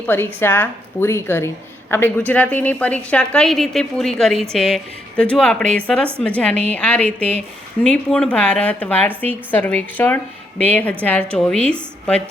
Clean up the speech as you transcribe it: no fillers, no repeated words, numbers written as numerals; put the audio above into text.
પરીક્ષા પૂરી કરી. આપણે ગુજરાતીની પરીક્ષા કઈ રીતે પૂરી કરી છે? તો જો, આપણે સરસ મજાની આ રીતે નિપુણ ભારત વાર્ષિક સર્વેક્ષણ 2024-25.